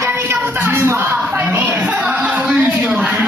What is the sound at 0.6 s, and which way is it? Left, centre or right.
Music, right.